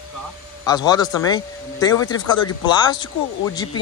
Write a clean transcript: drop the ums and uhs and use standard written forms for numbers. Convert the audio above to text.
As rodas também. Tem o vitrificador de plástico, o de